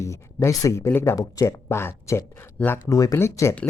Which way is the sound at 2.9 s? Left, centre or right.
Left.